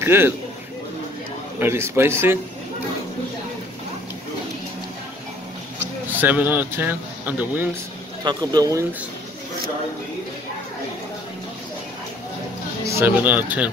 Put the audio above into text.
Good. Are they spicy? 7 out of 10 on the wings. Taco Bell wings. 7 out of 10.